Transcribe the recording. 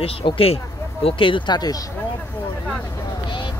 Okay. Okay to touch.